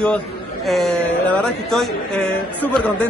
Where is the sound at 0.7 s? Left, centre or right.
Centre.